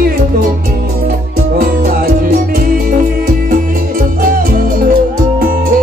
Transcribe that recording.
Tomou conta de mim. Oh, oh, oh.